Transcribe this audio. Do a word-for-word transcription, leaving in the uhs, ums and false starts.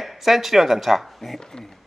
센츄리언 잔차.